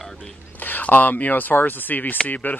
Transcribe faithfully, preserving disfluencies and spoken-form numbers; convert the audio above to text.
Um, you know, as far as the C V C, bit